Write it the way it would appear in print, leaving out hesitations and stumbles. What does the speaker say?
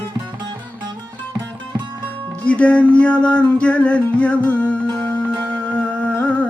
Giden yalan, gelen yalan.